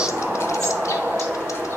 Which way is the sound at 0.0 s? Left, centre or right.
Centre.